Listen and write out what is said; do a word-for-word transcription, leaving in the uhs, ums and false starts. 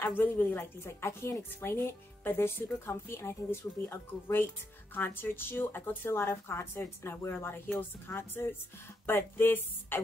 I really, really like these. Like, I can't explain it, but they're super comfy, and I think this would be a great concert shoe. I go to a lot of concerts and I wear a lot of heels to concerts, but this, I